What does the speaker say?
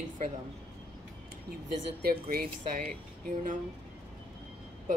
For them. You visit their gravesite, you know. But